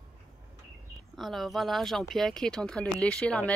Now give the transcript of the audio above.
Alors voilà Jean-Pierre qui est en train de lécher la main.